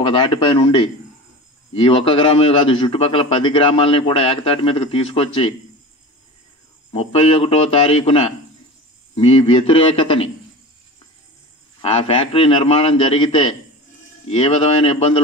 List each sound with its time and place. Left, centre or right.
0.0 s a man's voice: centre
6.9 s a man's voice: centre
11.8 s a man's voice: centre